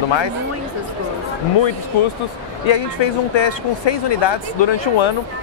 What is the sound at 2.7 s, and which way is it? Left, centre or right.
Speech, left.